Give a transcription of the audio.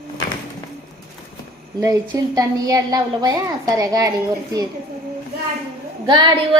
लय चिलटांनी याड लावलं बाया साऱ्या गाडीवरती, गाडीवर.